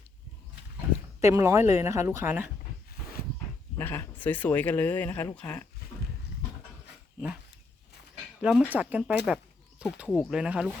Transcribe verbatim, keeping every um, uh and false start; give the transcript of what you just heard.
เต็มร้อยเลยนะคะ ลูกค้านะ นะคะ สวยๆกันเลยนะคะ ลูกค้า นะ เรามาจัดกันไปแบบถูกๆเลยนะคะ ลูกค้า